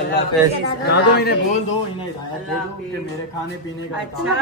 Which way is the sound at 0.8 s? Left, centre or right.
Left.